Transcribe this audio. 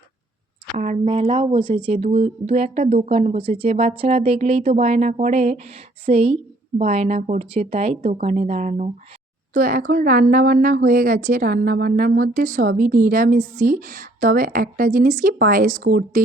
আর মেলাও বসেছে, দু একটা দোকান বসেছে। বাচ্চারা দেখলেই তো বায়না করে, সেই বায়না করছে, তাই দোকানে দাঁড়ানো। তো এখন রান্না বান্না হয়ে গেছে। রান্না বান্নার মধ্যে সবই নিরামিষই, তবে একটা জিনিস কি, পায়েস করতে।